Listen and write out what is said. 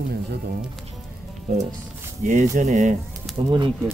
면서도 예전에 어머니께서.